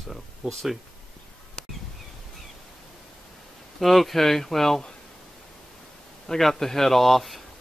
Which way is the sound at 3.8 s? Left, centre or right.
Centre.